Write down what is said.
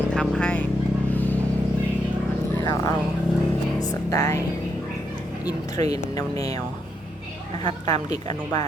ทำให้ วันนี้เราเอา สไตล์ อินเทรนด์แนวๆ นะคะตามเด็กอนุบาล